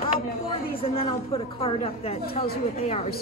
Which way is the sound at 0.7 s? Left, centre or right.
Centre.